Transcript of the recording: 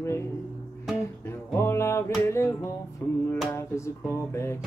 Now all I really want from life is to crawl back.